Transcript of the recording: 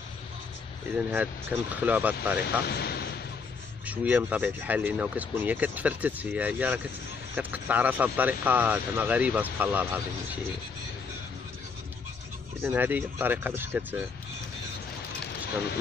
إذا هاد كندخلوها بهاد الطريقة بشوية من طبيعة الحال، لأنه كتكون هي كتفرتت، هي راه كتقطع راسها بطريقة زعما غريبة سبحان الله العظيم ماشي. إذا هذه هي الطريقة باش.